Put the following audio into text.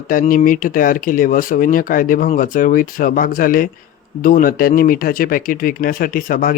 त्यांनी मीठ तयार केले व सविनय कायदेभंग चळवळीत सहभागी झाले. 2. त्यांनी मिठाचे पॅकेट विकण्यासाठी सभा.